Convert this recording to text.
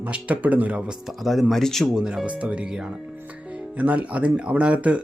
നഷ്ടപ്പെടുന്നൊരവസ്ഥ, അതായത് മരിച്ചു പോകുന്നൊരവസ്ഥ വരികയാണ്. എന്നാൽ അവനകത്ത്